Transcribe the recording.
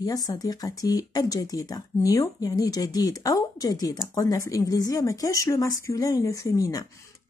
هي صديقتي الجديدة. New يعني جديد أو جديدة. قلنا في الإنجليزية ما كاش le masculin le féminin.